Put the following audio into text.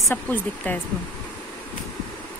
सब कुछ दिखता है इसमें।